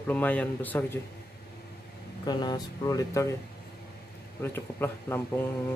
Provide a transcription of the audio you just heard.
Lumayan besar cuy, karena 10 liter ya. Udah cukup lah nampung.